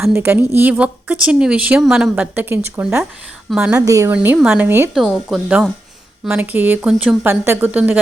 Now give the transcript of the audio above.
అందుకని ఈ ఒక్క చిన్న విషయం మనం బద్దకించకుండా మన దేవుణ్ణి మనమే తోముకుందాం. మనకి కొంచెం పని తగ్గుతుంది.